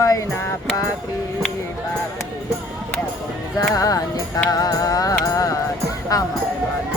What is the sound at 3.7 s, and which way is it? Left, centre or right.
Music, left.